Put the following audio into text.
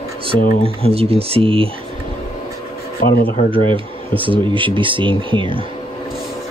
So as you can see, bottom of the hard drive, this is what you should be seeing here.